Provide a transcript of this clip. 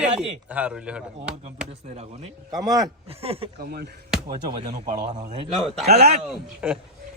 હારું લે હેડો. ઓવર કોન્ફિડન્સ નહીં રાખો નહીં. કમાન. કમન. ઓછો વજન ઉપાડવાનો છે. લાવો. ચાલ.